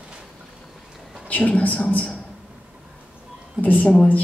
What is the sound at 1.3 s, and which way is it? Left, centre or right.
Speech, left.